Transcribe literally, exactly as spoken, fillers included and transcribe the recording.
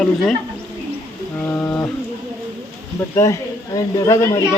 ચાલુ છે. બધા અહીં બેઠા છે મારી.